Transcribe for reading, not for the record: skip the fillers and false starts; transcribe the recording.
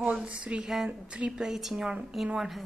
Hold three plates in one hand.